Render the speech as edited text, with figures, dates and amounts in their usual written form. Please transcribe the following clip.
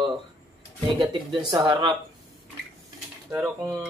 Negative dun sa harap. Pero kung